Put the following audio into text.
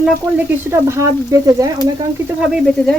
রান্না করলে কিছুটা ভাত বেঁচে যায়, অনাকাঙ্ক্ষিতভাবেই বেঁচে যায়।